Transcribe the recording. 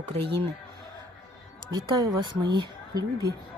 України. Вітаю вас, мої любі.